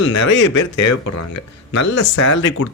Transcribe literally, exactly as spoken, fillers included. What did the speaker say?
நிறைய பேர் தேவைப்படுறாங்க. நல்ல சேலரி கொடுத்து.